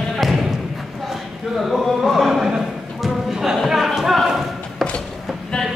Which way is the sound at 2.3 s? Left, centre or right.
Centre.